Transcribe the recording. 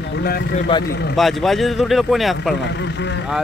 बाजी. बाजी. बाजी जोडीला कोणी आज पळणार?